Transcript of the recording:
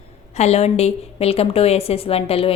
Hello అండి, welcome to SS వంటలు.